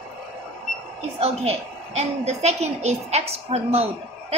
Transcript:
It's okay. And the second is export mode.